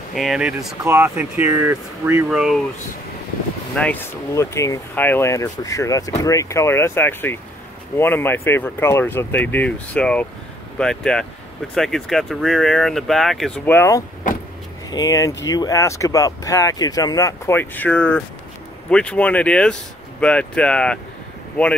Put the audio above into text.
And it is cloth interior, 3 rows. Nice looking Highlander for sure. That's a great color. That's actually one of my favorite colors that they do. So, but looks like it's got the rear air in the back as well. And you ask about package. I'm not quite sure which one it is, but one of